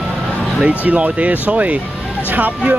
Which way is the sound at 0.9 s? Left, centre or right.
Right.